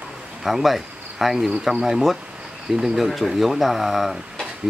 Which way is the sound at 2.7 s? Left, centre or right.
Centre.